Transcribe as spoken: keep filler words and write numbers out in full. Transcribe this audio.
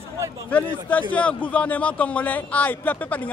Félicitations au gouvernement congolais. Aïe, pepe.